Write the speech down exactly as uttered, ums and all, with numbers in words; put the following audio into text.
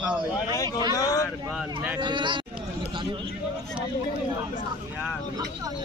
यार।